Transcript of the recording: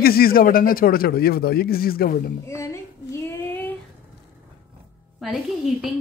किस चीज़ का बटन है? छोड़ो छोड़ो, ये बताओ ये किस चीज़ का बटन है? यानी ये माने कि हीटिंग।